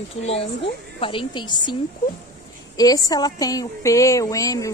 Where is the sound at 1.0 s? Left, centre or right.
Left.